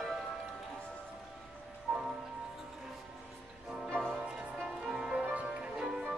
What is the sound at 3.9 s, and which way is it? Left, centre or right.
Music, centre.